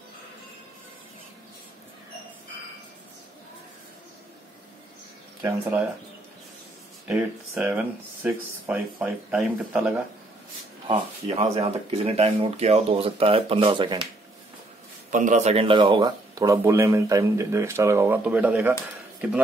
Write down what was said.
क्या आंसर आया? 87655। टाइम कितना लगा? हाँ, यहां से यहां तक किसी ने टाइम नोट किया हो तो हो सकता है 15 सेकंड, 15 सेकंड लगा होगा, थोड़ा बोलने में टाइम एक्स्ट्रा लगा होगा। तो बेटा देखा कितना।